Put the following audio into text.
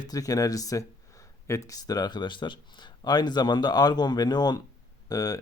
Elektrik enerjisi etkisidir arkadaşlar. Aynı zamanda argon ve neon.